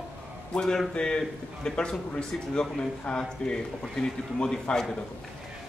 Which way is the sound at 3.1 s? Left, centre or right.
Centre.